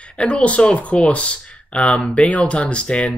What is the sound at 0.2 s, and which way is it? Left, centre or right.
Speech, left.